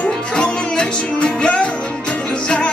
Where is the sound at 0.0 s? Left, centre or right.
Left.